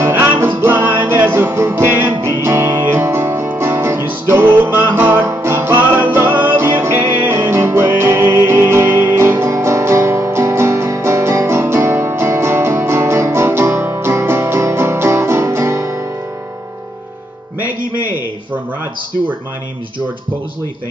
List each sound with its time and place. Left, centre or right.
0.0 s music: right